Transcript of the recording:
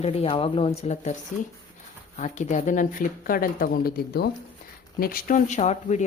Already ಯಾವಾಗಲೂ ಒಂದು ಸಲ ತರಿಸಿ ಹಾಕಿದ್ದೆ. ಅದು ನಾನು ಫ್ಲಿಪ್ಕಾರ್ಟಲ್ಲಿ ತೊಗೊಂಡಿದ್ದು. ನೆಕ್ಸ್ಟ್ ಒಂದು ಶಾರ್ಟ್ ವಿಡಿಯೋ.